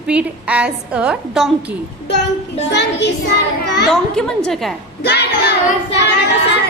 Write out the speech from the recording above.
Stupid as a donkey. Donkey सारखा. Donkey म्हणजे काय? गाढव.